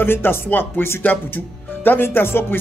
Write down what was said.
Viens t'asseoir pour insulter Apoutchou. Tu viens t'asseoir pour